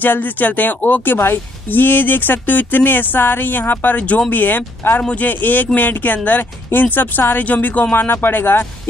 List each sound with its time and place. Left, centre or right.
0.0 s speech: left
5.0 s speech: left